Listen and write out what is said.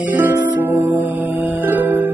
For.